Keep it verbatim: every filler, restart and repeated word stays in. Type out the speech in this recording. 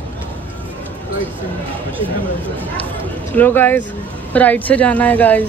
चलो guys right से जाना है गाइस।